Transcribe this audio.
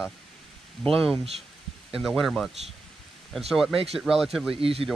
blooms in the winter months. And so it makes it relatively easy to